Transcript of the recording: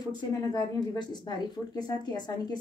Foot से मैं लगा रही हूँ व्यूअर्स, इस बारीक फुट के साथ कि आसानी के।